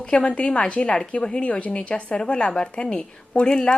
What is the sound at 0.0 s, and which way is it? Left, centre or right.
A woman's voice, left.